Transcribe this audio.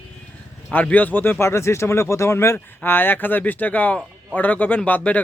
আর বিয়স প্রথমে পাঠানোর সিস্টেম হলে প্রথম আপনার 1020 টাকা অর্ডার করবেন, বাদ বাকি।